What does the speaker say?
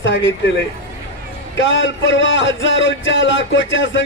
सांगितलेलं आहे. काल परवा हजारोच्या लाखोच्या.